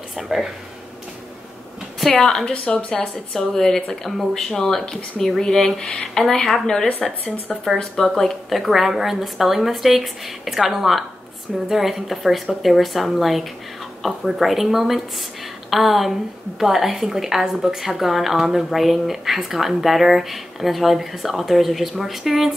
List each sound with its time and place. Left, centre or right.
0.2 s a woman's voice: centre
2.0 s speech: centre
2.5 s speech: left
2.9 s speech: centre
5.8 s speech: left
6.1 s a woman's voice: centre